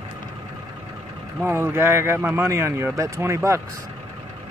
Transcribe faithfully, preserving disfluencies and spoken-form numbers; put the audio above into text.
Come on, little guy, I got my money on you. I bet twenty bucks.